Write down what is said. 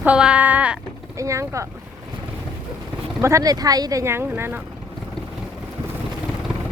เพราะว่าอิหยังก็ บ่ทันได้ไถได้หยังหั้นนะเนาะ